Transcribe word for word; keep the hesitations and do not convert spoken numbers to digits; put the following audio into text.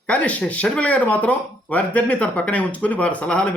కానీ ష- షర్మిల గారు మాత్రం వారిద్దరిని తన పక్కనే ఉంచుకుని వారి సలహాల.